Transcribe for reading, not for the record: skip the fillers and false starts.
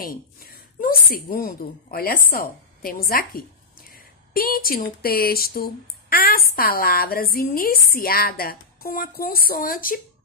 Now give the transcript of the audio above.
No segundo, olha só, temos aqui. Pinte no texto as palavras iniciadas com a consoante.